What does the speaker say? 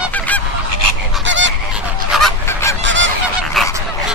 (no speech)